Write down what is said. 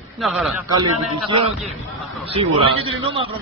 Μια χαρά. Καλή επιτυχία. Σίγουρα.